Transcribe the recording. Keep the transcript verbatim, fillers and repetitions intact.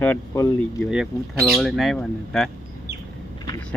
Shirt પલળી ગયો, એક ઉથલ વળીને આવ્યા ને તા.